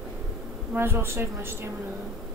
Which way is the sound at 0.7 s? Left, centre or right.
Right.